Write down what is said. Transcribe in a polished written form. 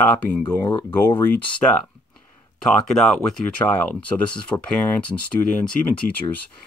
Copying, go over each step. Talk it out with your child. So this is for parents and students, even teachers.